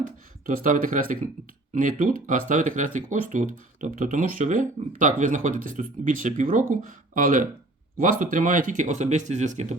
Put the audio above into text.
То ставите хрестик не тут, а ставите хрестик ось тут. Тобто, тому що ви, так, ви знаходитесь тут більше півроку, але вас тут тримає тільки особисті зв'язки. Тобто